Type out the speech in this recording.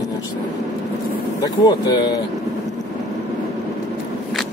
Конечно. Так вот,